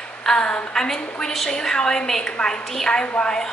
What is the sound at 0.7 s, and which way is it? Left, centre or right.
A woman's voice, centre.